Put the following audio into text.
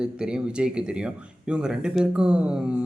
தெரியும், விஜய்க்கு தெரியும். இவங்க ரெண்டு பேருக்கும்.